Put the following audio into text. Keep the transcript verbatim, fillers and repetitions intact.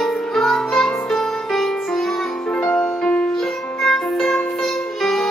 С гордостью летят, и на солнце.